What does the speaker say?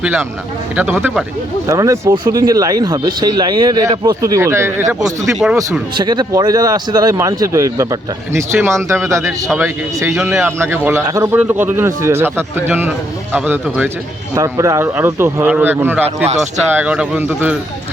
পেলাম না, এটা তো হতে পারে। তার মানে পরশুদিন যে লাইন হবে সেই লাইনের এটা প্রস্তুতি বলতে পারে। এটা প্রস্তুতি পর্ব শুরু। সেক্ষেত্রে পরে যারা আসছে তারাই মানছে তো এই ব্যাপারটা? নিশ্চয়ই মানতে হবে তাদের সবাইকে, সেই জন্যে আপনাকে বলা। এখনো পর্যন্ত কতজনের সিরিয়াল? 77 জন আপাতত হয়েছে। তারপরে আরো তো হবে বলে আরও এখনো মনে হয়। রাত্রি 10টা 11টা পর্যন্ত তো।